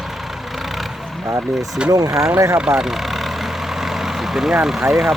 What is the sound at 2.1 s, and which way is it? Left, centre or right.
Speech, right.